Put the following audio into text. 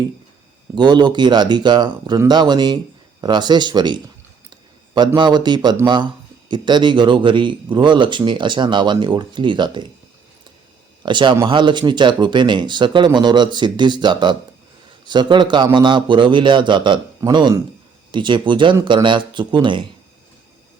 गोलोकी राधिका, वृंदावनी रासेश्वरी, पद्मावती पद्मा इत्यादी घरोघरी गृहलक्ष्मी अशा नावांनी ओळखली जाते. अशा महालक्ष्मीच्या कृपेने सकळ मनोरथ सिद्धीस जातात, सकळ कामना पुरविल्या जातात. म्हणून तिचे पूजन करण्यास चुकू नये.